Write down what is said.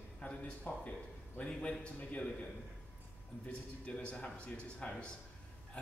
Had in his pocket when he went to Magilligan and visited Denis O'Hampsey at his house.